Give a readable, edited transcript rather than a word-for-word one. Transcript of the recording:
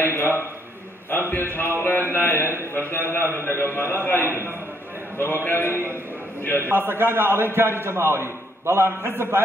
ئەم پێنج هاوڕێ نایەن، بەشدار نابن لەگەڵمانە، غایبن بە هۆکاری جیاجیا. ئاسەکانە ئەڵێن کاری جەماوەری، بەڵام حزب.